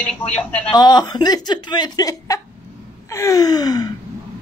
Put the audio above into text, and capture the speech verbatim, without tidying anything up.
Kuyog tanan. Oh, di jud pwede.